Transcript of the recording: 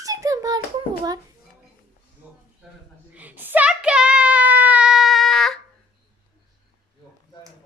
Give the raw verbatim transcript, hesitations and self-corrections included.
Gerçekten parfüm mü var? Şaka!